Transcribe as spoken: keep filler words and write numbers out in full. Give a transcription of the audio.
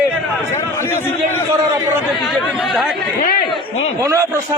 কিন্তু বিজেপি করার অপরাধে বিজেপির বিধায়ককে কোনো প্রশাসন।